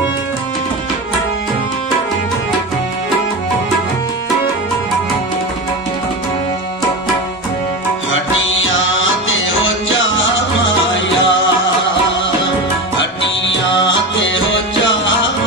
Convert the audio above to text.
हड्डियां ते हो चा माया, हड्डियां ते हो चा।